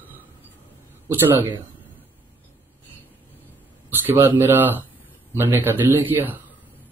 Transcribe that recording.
वो चला गया। उसके बाद मेरा मरने का दिल नहीं किया।